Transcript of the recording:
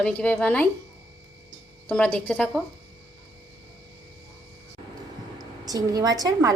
আমি কীভাবে বানাই তোমরা দেখতে থাকো। চিংড়ি মাছের।